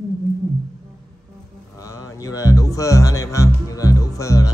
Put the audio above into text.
Đó, nhiêu là đủ phơ hả anh em ha, nhiêu là đủ phơ rồi đó.